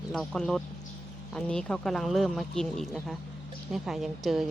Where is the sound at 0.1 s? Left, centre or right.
Centre.